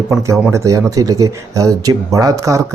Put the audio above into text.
પણ કહેવા માટે તૈયાર નથી. એટલે કે જે બળાત્કાર.